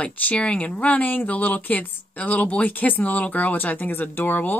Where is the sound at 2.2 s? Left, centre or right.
Left.